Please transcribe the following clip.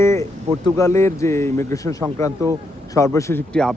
পর্তুগালের যে ইমিগ্রেশন সংক্রান্ত সর্বশেষ একটি।